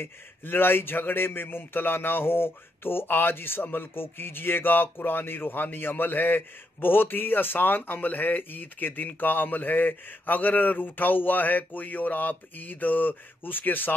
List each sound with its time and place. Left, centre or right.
0.0 s a man's voice: left